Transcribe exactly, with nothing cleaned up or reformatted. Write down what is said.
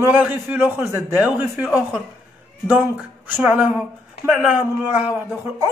ورا ال refus الآخر زاد داو refus آخر. Donc واش معناها؟ معناها من وراها واحد آخر.